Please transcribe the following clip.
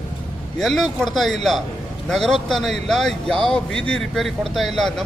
ಎಲ್ಲೂ ಕೊಡ್ತಾ ಇಲ್ಲ. ನಗರೋತ್ಥಾನ ಇಲ್ಲ, ಯಾವ ಬೀದಿ ರಿಪೇರಿ ಕೊಡ್ತಾ ಇಲ್ಲ. ನಮ್ಮ.